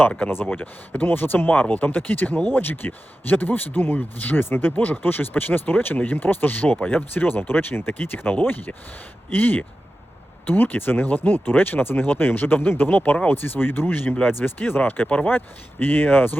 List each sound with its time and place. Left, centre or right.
0.4 s speech: left
15.0 s speech: left
15.3 s speech: left